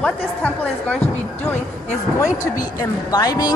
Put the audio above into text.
What this temple is going to be doing is going to be imbibing.